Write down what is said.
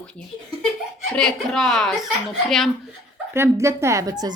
Прекрасно, прям для тебе це.